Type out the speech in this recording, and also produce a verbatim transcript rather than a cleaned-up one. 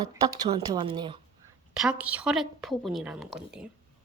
딱 저한테 왔네요. 닭 혈액 표본이라는 건데요.